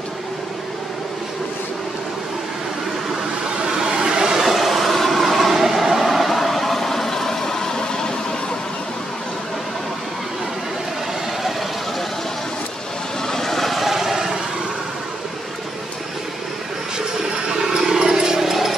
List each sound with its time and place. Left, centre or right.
3.6 s vehicle: right
4.3 s train: centre
4.6 s vehicle: centre; by 8.1 s left
13.3 s vehicle: centre
17.2 s a sound: centre
18.5 s a sound: centre